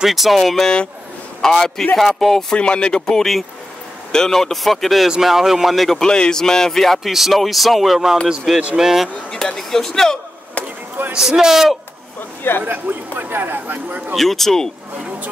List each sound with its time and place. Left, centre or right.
0.0 s a man's voice: centre
2.5 s a man's voice: centre
7.0 s a man's voice: centre
9.3 s a man's voice: centre
11.1 s a man's voice: centre
12.6 s a man's voice: right
14.1 s speech: centre